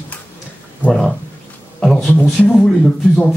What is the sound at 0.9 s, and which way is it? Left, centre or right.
Speech, centre.